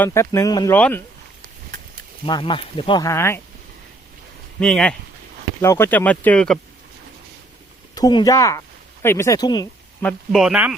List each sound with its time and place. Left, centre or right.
0.0 s speech: centre
2.2 s speech: left
4.6 s speech: centre
7.9 s speech: centre
10.0 s speech: centre